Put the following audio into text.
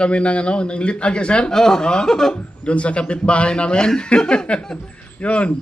Kami ng ano, ng litag, sir. Oh. Doon sa kapitbahay namin. Yun.